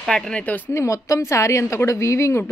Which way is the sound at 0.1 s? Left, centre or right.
Centre.